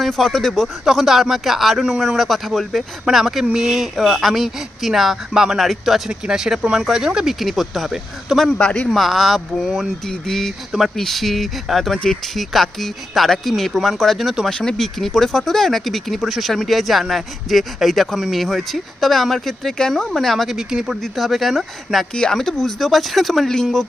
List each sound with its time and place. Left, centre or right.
0.0 s speech: centre
6.1 s speech: centre
8.5 s a man's voice: left
8.9 s speech: centre
10.7 s speech: centre
14.6 s speech: centre
20.6 s speech: centre
21.0 s speech: centre
22.1 s speech: centre